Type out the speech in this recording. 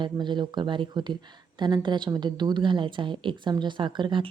म्हणजे लवकर बारीक होतील. त्यानंतर याच्यामध्ये दूध घालायचं आहे. 1 चमचा साखर घातली.